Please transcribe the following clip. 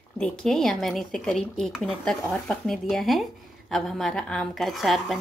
देखिए, यह मैंने इसे करीब 1 मिनट तक और पकने दिया है। अब हमारा आम का अचार बन